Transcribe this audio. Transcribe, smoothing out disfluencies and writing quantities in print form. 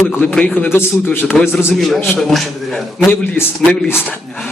Коли приїхали до суду вже, то ви зрозуміли, що Звичайно, тому що довіряю. Не вліз, не вліз.